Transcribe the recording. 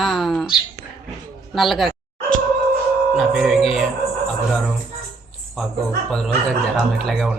నల్లగా. నా పేరు వెంగయ్య, అగ్రహారం. మాకు 10 రోజులు జ్వరాలు ఇట్లాగే.